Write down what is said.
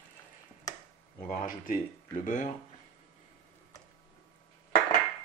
On va rajouter le beurre.